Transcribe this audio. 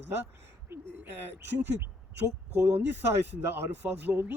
Çünkü çok koloni sayesinde arı fazla olduğu.